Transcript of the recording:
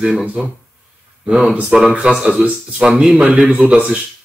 Sehen und so. Ne? Und das war dann krass. Also es war nie in meinem Leben so, dass ich